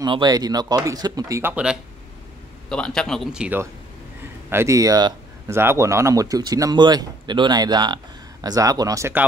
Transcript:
Nó về thì nó có bị sứt một tí góc ở đây. Các bạn chắc nó cũng chỉ rồi. Đấy thì giá của nó là 1.950.000. Để đôi này giá của nó sẽ cao.